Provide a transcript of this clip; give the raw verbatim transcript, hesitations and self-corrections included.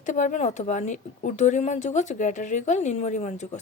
পারবেন, অথবা ঊর্ধ্ব রিমান যুগজ, গ্রেটার রিগল, নিম্ন রিমান যুগজ।